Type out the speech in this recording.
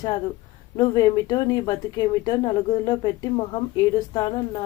నువ్వేమిటో నీ బతుకేమిటో నలుగురిలో పెట్టి మొహం ఈడుస్తానన్నారు.